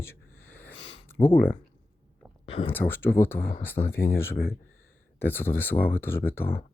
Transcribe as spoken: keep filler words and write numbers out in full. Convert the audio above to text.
W ogóle całościowo to zastanowienie, żeby te, co to wysyłały, to żeby to.